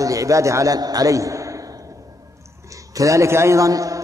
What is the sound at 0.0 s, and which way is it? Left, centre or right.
Speech, right.